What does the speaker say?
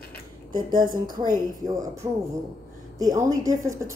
That doesn't crave your approval. The only difference between